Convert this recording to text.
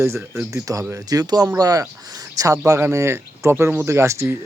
দিতে হবে। যেহেতু আমরা ছাদ বাগানে টবের মধ্যে গাছটি